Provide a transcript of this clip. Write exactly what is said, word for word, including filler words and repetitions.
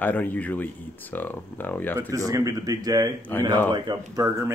I don't usually eat, so now we have to go. But this is gonna be the big day. You're gonna have like a burger.